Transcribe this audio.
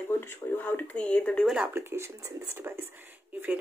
I'm going to show you how to create the dual applications in this device. If you're